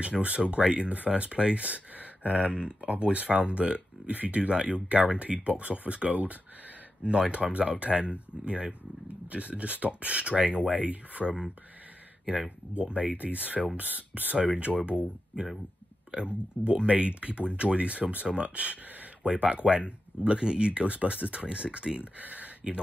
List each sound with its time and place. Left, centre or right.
0.0 s speech: right
9.3 s speech: right
11.2 s speech: centre
12.8 s speech: right
14.3 s speech: right
16.6 s speech: right
22.2 s speech: right